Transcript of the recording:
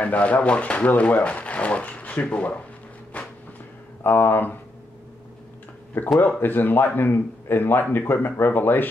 And that works really well. That works super well. The quilt is Enlightened Equipment Revelation.